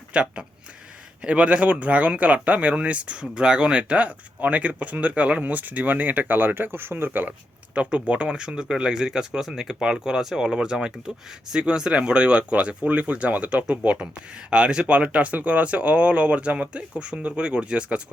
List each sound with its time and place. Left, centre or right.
0.1 s speech: right
7.7 s speech: right